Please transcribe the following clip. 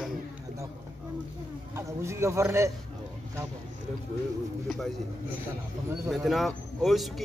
Ah, d'accord. Ah, nka suki ka farin dɛ. D'accord. O ye coup de base ye. Maintenant o suki.